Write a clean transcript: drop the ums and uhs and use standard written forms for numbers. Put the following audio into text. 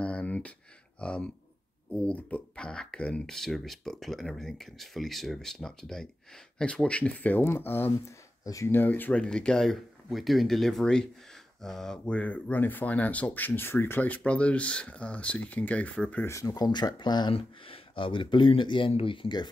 And all the book pack and service booklet and everything, and it's fully serviced and up to date. Thanks for watching the film. As you know, it's ready to go. We're doing delivery. We're running finance options through Close Brothers, so you can go for a personal contract plan with a balloon at the end, or you can go for